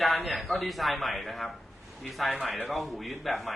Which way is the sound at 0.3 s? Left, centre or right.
Centre.